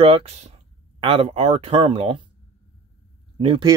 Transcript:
Trucks out of our terminal, New